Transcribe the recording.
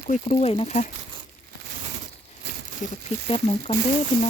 กล้วยๆ นะคะ เก็บพริกแป๊บหนึ่งก่อนเด้อพี่น้อง